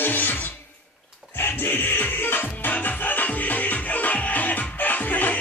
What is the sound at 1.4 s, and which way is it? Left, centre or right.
Music, left.